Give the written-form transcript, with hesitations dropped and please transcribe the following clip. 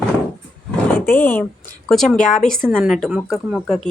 అయితే కొంచెం గ్యాప్ ఇస్తుంది అన్నట్టు మొక్కకు మొక్కకి.